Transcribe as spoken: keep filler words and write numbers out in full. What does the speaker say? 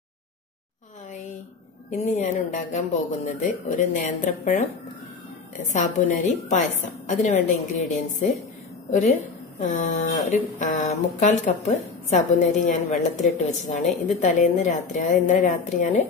Hi, ഇന്ന് ഞാൻ ഉണ്ടാക്കാൻ പോകുന്നത് ഒരു നേന്ത്രപ്പഴം സാബുനരി പായസം. അതിനു വേണ്ട ഇൻഗ്രീഡിയൻസ് ഒരു ഒരു മുക്കാൽ കപ്പ് സാബുനരി ഞാൻ വെള്ളത്തിലിട്ട് വെച്ചതാണ്. ഇത് തലേന്ന് രാത്രി, അതായത് ഇന്നലെ രാത്രി ഞാൻ